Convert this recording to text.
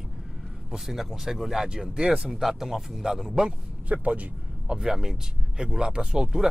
Você ainda consegue olhar a dianteira, você não está tão afundado no banco. Você pode, obviamente, regular para sua altura.